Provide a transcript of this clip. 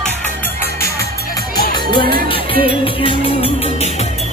Wakil kamu.